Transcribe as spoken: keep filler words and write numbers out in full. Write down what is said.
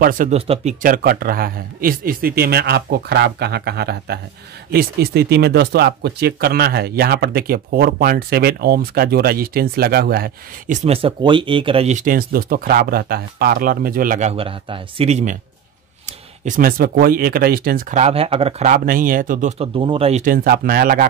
ऊपर से दोस्तों पिक्चर कट रहा है। इस स्थिति में आपको खराब कहाँ कहाँ रहता है, इस स्थिति में दोस्तों आपको चेक करना है। यहाँ पर देखिए चार पॉइंट सात ओम्स का जो रेजिस्टेंस लगा हुआ है, इसमें से कोई एक रेजिस्टेंस दोस्तों खराब रहता है, पार्लर में जो लगा हुआ रहता है सीरीज में, इसमें से कोई एक रेजिस्टेंस खराब है। अगर खराब नहीं है तो दोस्तों दोनों रेजिस्टेंस आप नया लगा।